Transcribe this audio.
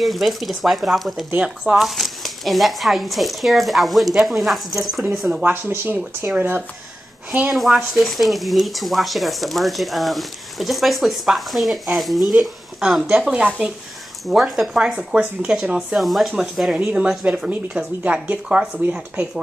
You basically just wipe it off with a damp cloth, and that's how you take care of it. I wouldn't definitely not suggest putting this in the washing machine. It would tear it up. Hand wash this thing if you need to wash it or submerge it, but just basically spot clean it as needed. Definitely, I think worth the price. Of course, if you can catch it on sale, much, much better, and even much better for me because we got gift cards, so we didn't have to pay for